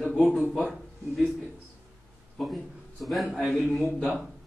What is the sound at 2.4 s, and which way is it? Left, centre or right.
A man's voice, centre.